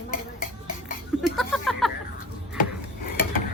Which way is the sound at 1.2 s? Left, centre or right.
Centre.